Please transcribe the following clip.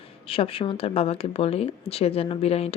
সবসময় তার বাবাকে বলে সে যেন বিরিয়ানিটা।